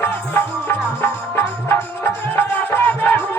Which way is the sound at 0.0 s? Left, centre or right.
Left.